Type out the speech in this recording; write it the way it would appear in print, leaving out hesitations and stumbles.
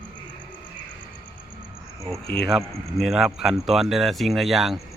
โอเคครับ นี่นะครับขั้นตอนแต่ละสิ่งละอย่าง